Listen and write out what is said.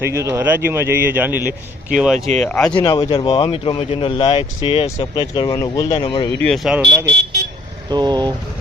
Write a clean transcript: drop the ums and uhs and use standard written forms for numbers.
થઈ ગયું. તો હરાજીમાં જઈએ, જાણી લે કેવા છે આજના બજાર ભાવ. આ મિત્રો, અમે channel like, share, subscribe કરવાનું ભૂલતા ને. અમારો વિડીયો સારો લાગે તો.